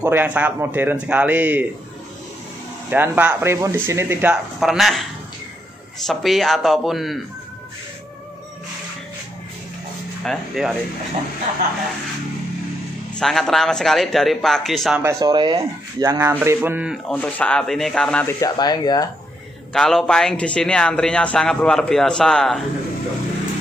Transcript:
Yang sangat modern sekali. Dan Pak Pri pun di sini tidak pernah sepi ataupun sangat ramai sekali dari pagi sampai sore. Yang ngantri pun untuk saat ini karena tidak paing ya. Kalau paing di sini antrinya sangat luar biasa.